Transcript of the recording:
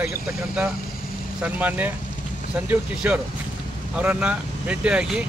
ಆಗಿರ್ತಕ್ಕಂಥ ಸನ್ಮಾನ್ಯ ಸಂಜೀವ್ ಕಿಶೋರ್ ಅವರನ್ನು ಭೇಟಿಯಾಗಿ.